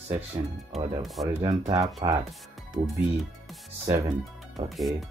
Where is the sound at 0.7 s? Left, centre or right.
Right.